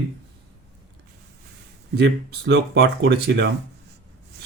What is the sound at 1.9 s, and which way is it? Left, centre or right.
Speech, right.